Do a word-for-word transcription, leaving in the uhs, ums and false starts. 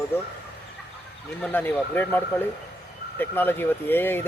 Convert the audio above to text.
ನಿಮ್ಮನ್ನು ನೀವು ಅಪ್ಗ್ರೇಡ್ ಮಾಡ್ಕೊಳ್ಳಿ. ಟೆಕ್ನಾಲಜಿ ಇವತ್ತು ಎ I ಇದೆ.